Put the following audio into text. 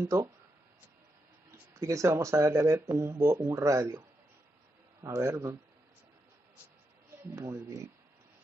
Fíjense, vamos a darle a ver un radio. A ver, muy bien.